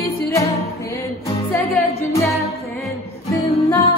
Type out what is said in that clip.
Сүрэххин, сэгэр дьүннээххин, тыыннаах.